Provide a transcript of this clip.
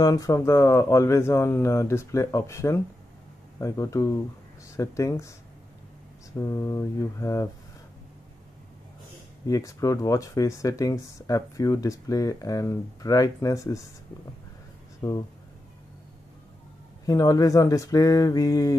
On from the always on display option, I go to settings. So you have we explored Watchface settings, app view, display and brightness is. So in always on display we